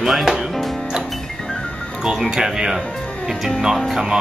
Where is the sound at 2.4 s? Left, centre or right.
Centre.